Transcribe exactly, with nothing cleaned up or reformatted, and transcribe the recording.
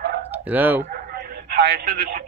Hello? Hi, sir. This is